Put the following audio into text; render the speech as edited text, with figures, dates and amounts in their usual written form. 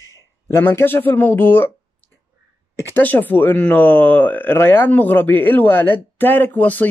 لما انكشف الموضوع اكتشفوا انه ريان مغربي الوالد تارك وصية.